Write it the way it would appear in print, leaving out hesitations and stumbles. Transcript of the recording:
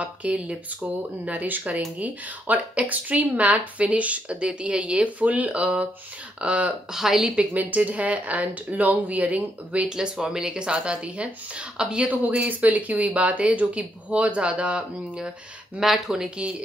आपके लिप्स को नरिश करेंगी और extreme matte finish देती है ये। Full highly pigmented है and long wearing weightless फॉर्मूले के साथ आती है। अब ये तो हो गई इस पर लिखी हुई बात है जो कि बहुत ज़्यादा मैट होने की।